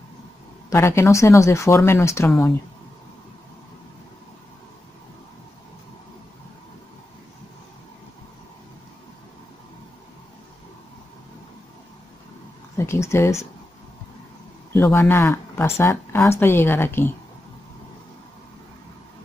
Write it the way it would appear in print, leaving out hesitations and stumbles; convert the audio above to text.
para que no se nos deforme nuestro moño. Aquí ustedes lo van a pasar hasta llegar aquí.